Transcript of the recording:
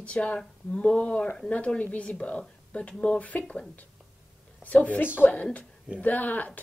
Which are more, not only visible, but more frequent. So frequent that